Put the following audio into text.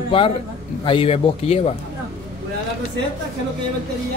Ahí ves vos que lleva. Voy a la receta, que es lo que lleva el teriyaki.